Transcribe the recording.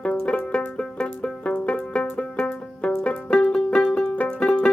(no speech)